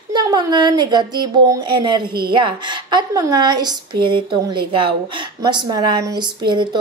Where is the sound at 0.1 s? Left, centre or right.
Centre.